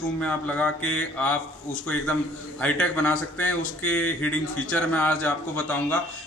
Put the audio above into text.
Room में आप लगा के आप उसको एकदम हाईटेक बना सकते हैं। उसके हिडन फीचर मैं आज आपको बताऊंगा।